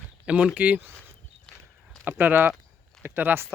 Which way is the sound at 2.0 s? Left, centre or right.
Right.